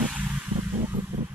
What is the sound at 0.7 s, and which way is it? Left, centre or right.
Vehicle, right.